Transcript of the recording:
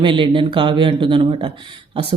లేండి అని కావ్య అంటుందన్నమాట. అసలు.